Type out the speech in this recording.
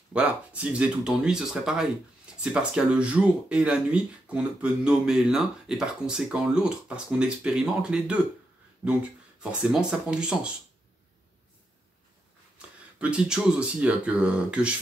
Voilà, s'il faisait tout le temps nuit, ce serait pareil. C'est parce qu'il y a le jour et la nuit qu'on peut nommer l'un et par conséquent l'autre, parce qu'on expérimente les deux. Donc, forcément, ça prend du sens. Petite chose aussi que je